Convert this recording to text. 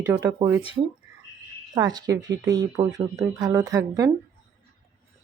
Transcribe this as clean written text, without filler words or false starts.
ভিডিওটা করেছি। তো আজকের ভিডিও এই পর্যন্তই, ভালো থাকবেন।